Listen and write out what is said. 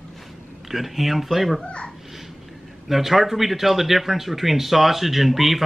Good ham flavor. Now it's hard for me to tell the difference between sausage and beef.